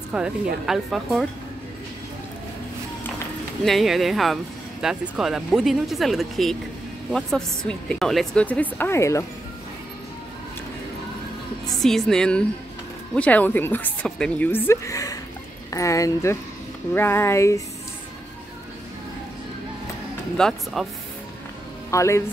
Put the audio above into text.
It's called, I think, an alfajor. And then here they have, that is called a budin, which is a little cake. Lots of sweet things. Now let's go to this aisle. Seasoning, which I don't think most of them use. And rice. Lots of olives.